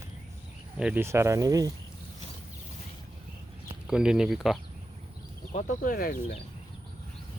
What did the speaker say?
এডি সারা নিবি? কোনটি নিবি ক? কত করে রাখলে?